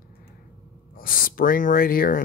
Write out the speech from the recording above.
A spring right here.